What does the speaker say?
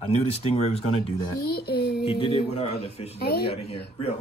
I knew the stingray was gonna do that. He did it with our other fishes that we had in here. Rio.